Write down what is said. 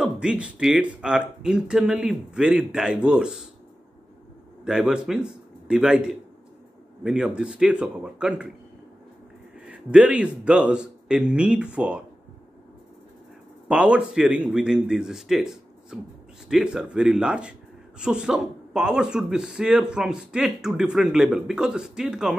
Of these states are internally very diverse. Diverse means divided. Many of the states of our country. There is thus a need for power sharing within these states. Some states are very large, so some power should be shared from state to different level, because the state government